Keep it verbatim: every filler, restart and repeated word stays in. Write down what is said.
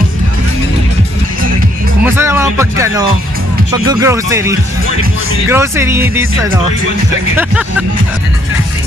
Kumusta naman pag ano, pag-grocery? Grocery this ano.